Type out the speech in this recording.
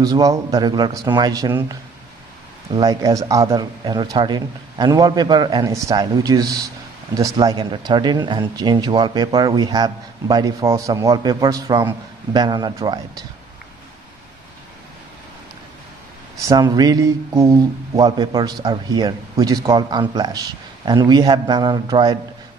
Usual, the regular customization like as other Android 13, and wallpaper and style, which is just like Android 13. And change wallpaper, we have by default some wallpapers from BananaDroid. Some really cool wallpapers are here, which is called Unsplash, and we have BananaDroid.